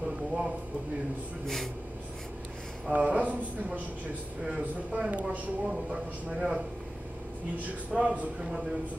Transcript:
Перебував одним із суддів у відпустці. А разом з тим, ваша честь, звертаємо вашу увагу також на ряд інших справ, зокрема.